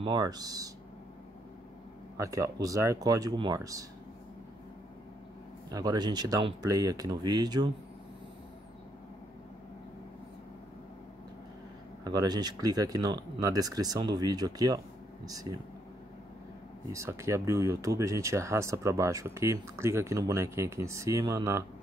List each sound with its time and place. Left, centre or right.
0.0 s speech: centre
2.1 s speech: centre
5.7 s speech: centre
12.0 s speech: centre
16.9 s speech: centre